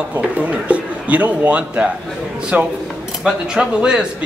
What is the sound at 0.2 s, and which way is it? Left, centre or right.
A man's voice, right.